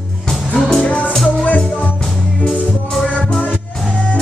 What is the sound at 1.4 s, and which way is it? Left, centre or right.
Music, left.